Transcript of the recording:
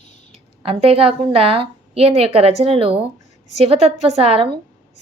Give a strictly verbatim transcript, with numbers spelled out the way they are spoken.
అంతేకాకుండా ఈయన యొక్క రచనలు శివతత్వసారం.